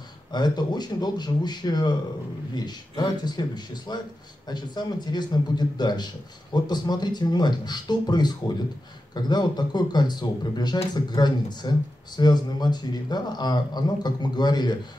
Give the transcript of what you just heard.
А это очень долгоживущая вещь. Давайте следующий слайд. Значит, самое интересное будет дальше. Вот посмотрите внимательно, что происходит, когда вот такое кольцо приближается к границе связанной материи, да, а оно, как мы говорили,